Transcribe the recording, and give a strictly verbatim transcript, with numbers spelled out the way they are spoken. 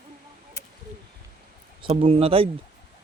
Sabon na Tide.